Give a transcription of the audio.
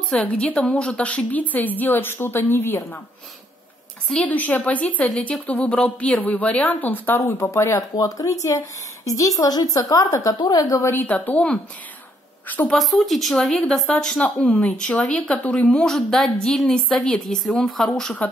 Где-то может ошибиться и сделать что-то неверно. Следующая позиция для тех, кто выбрал первый вариант, он второй по порядку открытия. Здесь ложится карта, которая говорит о том, что по сути человек достаточно умный, человек, который может дать дельный совет, если он в хороших